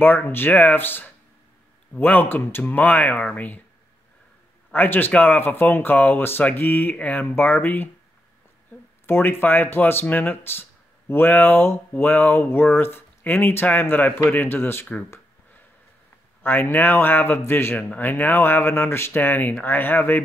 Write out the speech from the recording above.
Bart and Jeff's. Welcome to my army. I just got off a phone call with Sagy and Barbie. 45 plus minutes. Well worth any time that I put into this group. I now have a vision. I now have an understanding. I have a